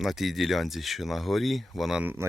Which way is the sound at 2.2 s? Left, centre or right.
Right.